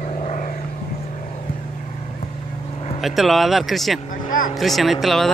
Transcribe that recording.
Ahí te la va a dar, Cristian. Cristian, ahí te la va a dar.